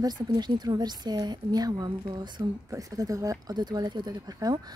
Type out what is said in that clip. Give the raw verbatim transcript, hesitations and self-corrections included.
Wersję, ponieważ niektórą wersję miałam, bo są jest eau de toilette i eau de parfum.